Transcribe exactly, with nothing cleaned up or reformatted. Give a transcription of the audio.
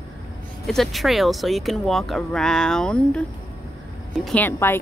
It's a trail, so you can walk around. You can't bike.